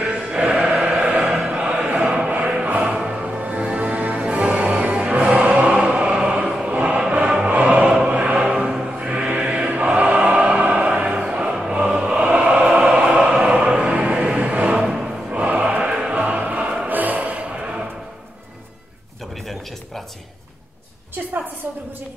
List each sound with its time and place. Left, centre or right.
0.0 s music: centre
0.8 s choir: centre
2.6 s music: right
8.1 s choir: right
9.1 s music: right